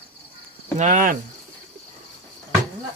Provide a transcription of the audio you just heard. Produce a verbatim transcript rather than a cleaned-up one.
นั่น เอาละ